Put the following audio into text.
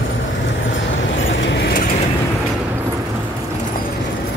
(no speech)